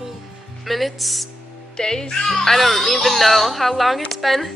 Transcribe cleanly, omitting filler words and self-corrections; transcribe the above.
Minutes, days, I don't even know how long it's been.